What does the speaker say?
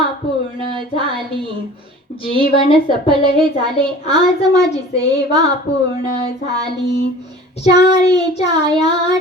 पूर्ण झाली. जीवन सफल हे झाले, आज माझी सेवा पूर्ण झाली. शाळेच्या या.